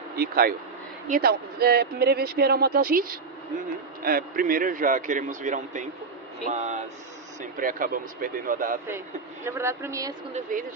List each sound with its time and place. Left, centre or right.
0.1 s speech: right
8.8 s speech: centre
10.5 s speech: right